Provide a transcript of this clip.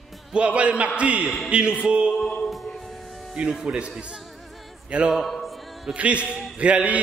Pour avoir les martyrs, il nous faut l'Esprit Saint. Et alors, le Christ réalise.